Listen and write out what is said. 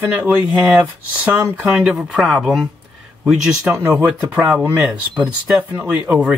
Definitely have some kind of a problem. We just don't know what the problem is, but it's definitely over.